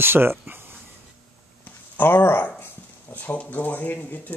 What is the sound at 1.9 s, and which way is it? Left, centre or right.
Speech, left.